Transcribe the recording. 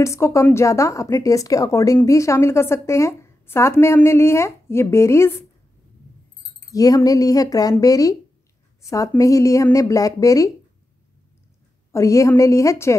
Seeds को कम ज़्यादा अपने टेस्ट के अकॉर्डिंग भी शामिल कर सकते हैं। साथ में हमने ली है ये बेरीज़, ये हमने ली है क्रैनबेरी, साथ में ही ली हमने ब्लैकबेरी और ये हमने ली है।